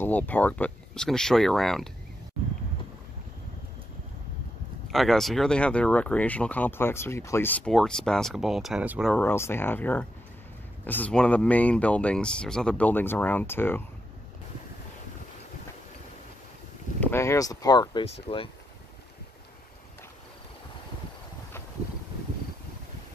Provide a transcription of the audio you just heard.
A little park, but I'm just going to show you around. Alright guys, so here they have their recreational complex where you play sports, basketball, tennis, whatever else they have here. This is one of the main buildings. There's other buildings around too. Man, here's the park basically.